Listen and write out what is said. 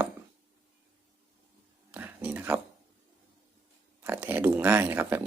นี่นะครับ พระแท้ดูง่ายนะครับแบบ